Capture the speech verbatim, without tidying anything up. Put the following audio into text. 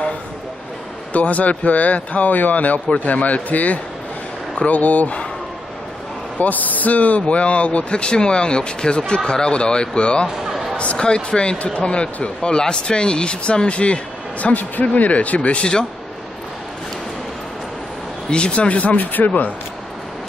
또 화살표에 타오유안 Airport MRT, 그러고 버스 모양하고 택시 모양 역시 계속 쭉 가라고 나와 있고요. Sky Train to Terminal two. 어, last train이 이십삼 시 삼십칠 분이래. 지금 몇 시죠? 이십삼 시 삼십칠 분.